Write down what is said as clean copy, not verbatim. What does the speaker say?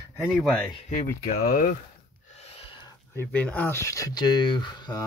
Anyway, here we go. We've been asked to do